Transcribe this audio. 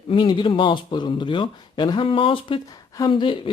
Mini bir mouse barındırıyor. Yani hem mousepad hem de